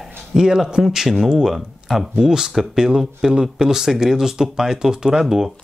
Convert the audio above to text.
E ela continua a busca pelos segredos do pai torturador.